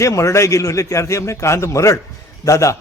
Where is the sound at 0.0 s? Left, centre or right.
Left.